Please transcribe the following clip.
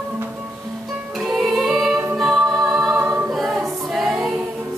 We've known the straits.